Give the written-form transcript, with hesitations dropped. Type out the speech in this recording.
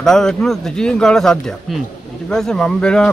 කඩා වැටුණු දිගින් ගාලා සද්දයක්. ඊට පස්සේ මම බැලුවා.